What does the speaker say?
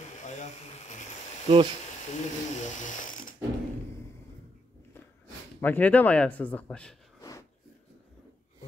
Dur. Makinede mi ayarsızlık var?